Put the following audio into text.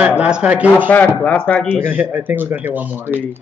Last pack each. Last pack each. I think we're gonna hit one more. 3.